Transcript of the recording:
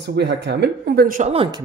نسويها كامل ومن بعد ان شاء الله نكمل.